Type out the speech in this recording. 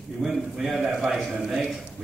We had our bacon and egg.